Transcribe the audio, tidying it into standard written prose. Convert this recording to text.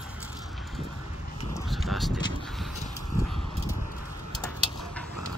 Sa taas din.